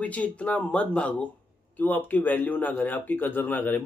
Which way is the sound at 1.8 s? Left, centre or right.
Left.